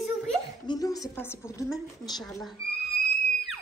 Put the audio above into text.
Ouvrir? Mais non, c'est pas, c'est pour demain, إن شاء الله.